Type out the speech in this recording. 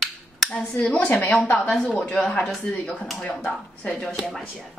但是目前没用到，但是我觉得它就是有可能会用到，所以就先买起来。